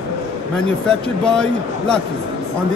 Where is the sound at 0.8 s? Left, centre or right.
Centre.